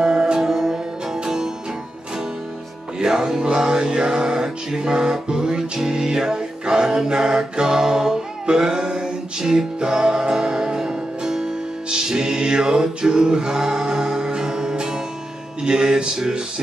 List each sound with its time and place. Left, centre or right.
0.0 s music: right
0.5 s music: centre
3.0 s music: right
9.4 s music: centre
9.8 s music: right